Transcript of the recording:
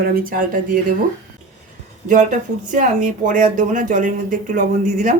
আমি চালটা দিয়ে দেবো। জলটা ফুটছে, আমি পরে আর দেবো না, জলের মধ্যে একটু লবণ দিয়ে দিলাম।